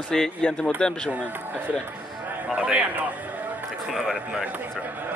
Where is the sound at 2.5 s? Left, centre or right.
Centre.